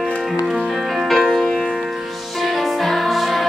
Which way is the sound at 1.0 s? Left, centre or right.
Centre.